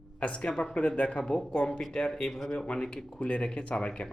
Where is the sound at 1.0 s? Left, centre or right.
Left.